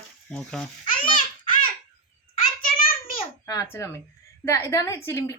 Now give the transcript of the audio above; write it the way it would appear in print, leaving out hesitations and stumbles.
നോക്കാം. ആ, അച്ഛനും അമ്മയും. ഇതാണ് ചിലിമ്പി.